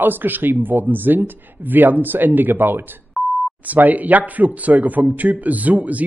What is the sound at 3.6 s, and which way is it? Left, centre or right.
A man's voice, right.